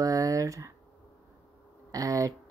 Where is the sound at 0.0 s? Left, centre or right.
Right.